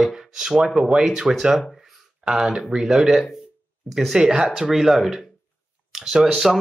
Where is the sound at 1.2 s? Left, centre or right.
Right; by 3.4 s centre.